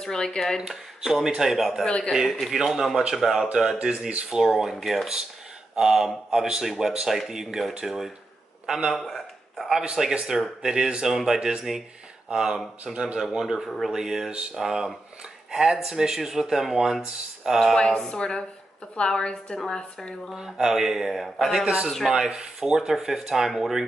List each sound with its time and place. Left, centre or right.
0.0 s a woman's voice: centre
0.6 s speech: centre
1.9 s a woman's voice: centre
2.4 s speech: centre
9.0 s a sound: centre
9.7 s speech: centre
13.4 s speech: centre
17.7 s a woman's voice: centre
20.3 s speech: centre
22.1 s speech: centre